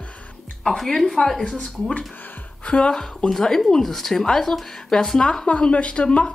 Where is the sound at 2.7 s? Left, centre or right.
Centre.